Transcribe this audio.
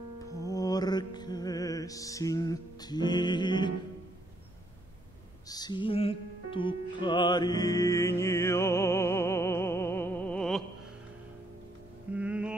Porque sin ti, sin tu cariño, no.